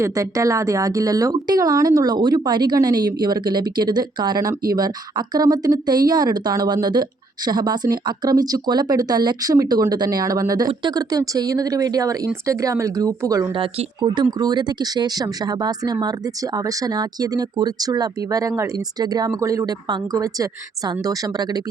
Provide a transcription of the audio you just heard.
തെറ്റല്ലാതെ ആകില്ലല്ലോ. കുട്ടികളാണെന്നുള്ള ഒരു പരിഗണനയും ഇവർക്ക് ലഭിക്കരുത്. കാരണം ഇവർ അക്രമത്തിന് തയ്യാറെടുത്താണ് വന്നത്. ഷഹബാസിനെ ആക്രമിച്ചു കൊലപ്പെടുത്താൻ ലക്ഷ്യമിട്ടുകൊണ്ട് തന്നെയാണ് വന്നത്. കുറ്റകൃത്യം ചെയ്യുന്നതിനു വേണ്ടി അവർ ഇൻസ്റ്റഗ്രാമിൽ ഗ്രൂപ്പുകൾ ഉണ്ടാക്കി. കൊടും ക്രൂരതയ്ക്ക് ശേഷം ഷഹബാസിനെ മർദ്ദിച്ച് അവശനാക്കിയതിനെ കുറിച്ചുള്ള വിവരങ്ങൾ ഇൻസ്റ്റഗ്രാമുകളിലൂടെ പങ്കുവച്ച് സന്തോഷം പ്രകടിപ്പിച്ചു.